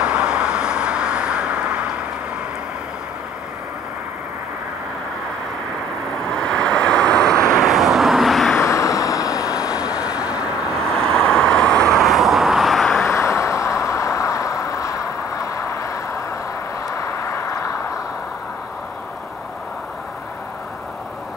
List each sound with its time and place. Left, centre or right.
0.0 s vehicle: centre
6.3 s vehicle: centre
7.6 s vehicle: centre
8.5 s vehicle: left
9.5 s vehicle: centre
10.9 s vehicle: centre
13.0 s vehicle: left